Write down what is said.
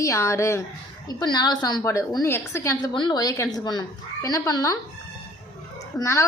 6. இப்போ நாலாவது சமன்பாடு ஒன்று எக்ஸை கேன்சல் பண்ணணும், ஒய்யை கேன்சல் பண்ணணும். இப்போ என்ன பண்ணலாம்? நாலாவது.